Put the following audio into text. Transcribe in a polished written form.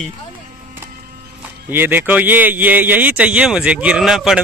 ये देखो, ये यही चाहिए मुझे, गिरना पड़ना।